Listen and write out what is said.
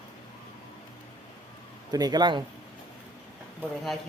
ตัวนี้กำลัง บ่ได้ถ่ายคลิป